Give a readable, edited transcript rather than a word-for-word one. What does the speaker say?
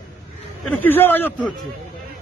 এটা কিসের রাজত্ব হচ্ছে?